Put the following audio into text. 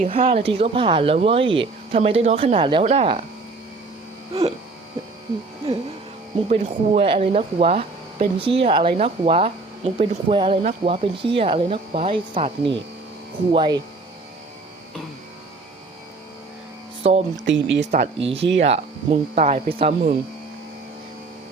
5 นาทีก็ผ่านแล้วเว้ย ทำไมได้น้อยขนาดแล้วน่ะ มึงเป็นควยอะไรนักวะ เป็นเหี้ยอะไรนักวะ มึงเป็นควยอะไรนักวะ เป็นเหี้ยอะไรนักวะไอสัตว์นี่ ควย ส้มตีนอีสัตว์อีเหี้ย มึงตายไปซะมึง